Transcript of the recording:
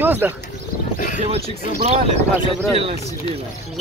Звездах? Девочек забрали, они отдельно сидели.